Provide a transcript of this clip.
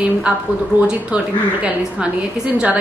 आपको रोज ही 1300 कैलोरीज खानी है, किसी दिन ज़्यादा।